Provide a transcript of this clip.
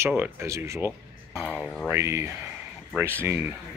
Show it as usual. Alrighty, Racine.